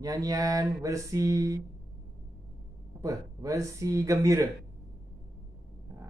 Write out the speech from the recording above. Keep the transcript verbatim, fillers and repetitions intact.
Nyanyian versi apa? Versi gembira.